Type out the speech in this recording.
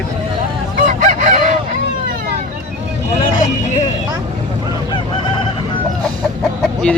ఇది.